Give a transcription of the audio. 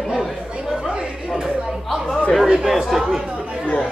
Very advanced technique. Yeah.